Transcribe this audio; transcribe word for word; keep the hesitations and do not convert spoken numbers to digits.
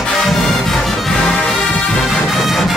(no speech)